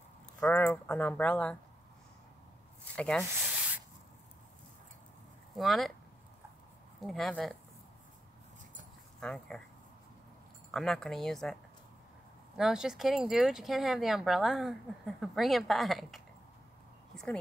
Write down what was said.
For an umbrella, I guess. You want it? You can have it. I don't care. I'm not going to use it. No, I was just kidding, dude. You can't have the umbrella. Bring it back. He's going to